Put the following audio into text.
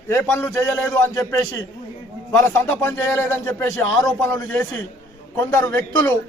ఏ పనులు చేయలేదు అని చెప్పేసి, వాళ్ళ సొంత పని చేయలేదని చెప్పేసి ఆరోపణలు చేసి కొందరు వ్యక్తులు.